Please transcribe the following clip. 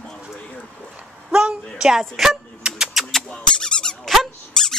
Wrong. Jazz, come. Come.